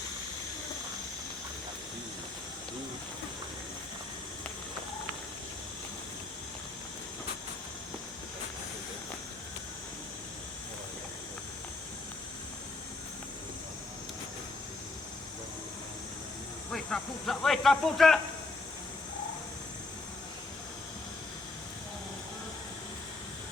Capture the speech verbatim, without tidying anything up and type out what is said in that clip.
Weh, trapu, tra, weh, trapu, tra.